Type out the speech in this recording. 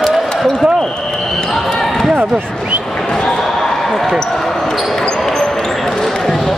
Goes out. Yeah, this. Okay.